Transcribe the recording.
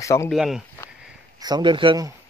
2 เดือน 2 เดือนครึ่ง